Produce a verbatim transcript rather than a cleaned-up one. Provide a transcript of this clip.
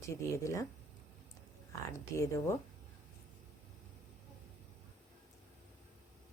দিয়ে দিলাম। আর দিয়ে দেবো।